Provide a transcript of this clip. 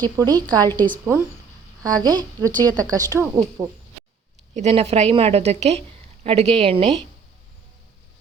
ಪುಡಿ 1/4 tea spoon, ಹಾಗೆ ರುಚಿಗೆ ತಕ್ಕಷ್ಟು ಉಪ್ಪು. ಇದನ್ನು ಫ್ರೈ ಮಾಡೋದಕ್ಕೆ ಅಡುಗೆ ಎಣ್ಣೆ.